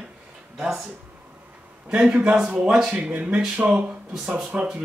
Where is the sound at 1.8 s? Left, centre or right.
Centre.